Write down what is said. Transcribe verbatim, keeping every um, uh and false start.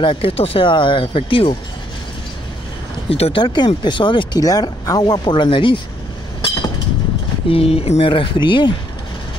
Para que esto sea efectivo. Y total que empezó a destilar agua por la nariz. Y me resfrié.